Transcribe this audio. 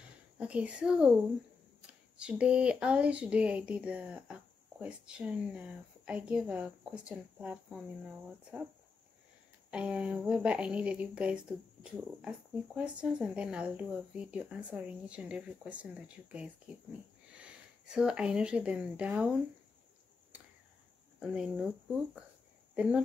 Okay, so today, early today, I did a question. I gave a question platform in my WhatsApp, whereby I needed you guys to ask me questions, and then I'll do a video answering each and every question that you guys give me. So I noted them down on my notebook. The